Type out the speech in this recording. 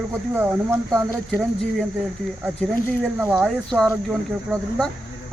ಹೇಳ್ಕೊತೀವಿ. ಹನುಮಂತ ಅಂದರೆ ಚಿರಂಜೀವಿ ಅಂತ ಹೇಳ್ತೀವಿ. ಆ ಚಿರಂಜೀವಿಯಲ್ಲಿ ನಾವು ಆಯಸ್ಸು ಆರೋಗ್ಯವನ್ನು ಕೇಳ್ಕೊಳ್ಳೋದ್ರಿಂದ.